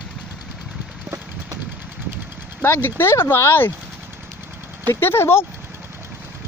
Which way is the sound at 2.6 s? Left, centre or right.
Left.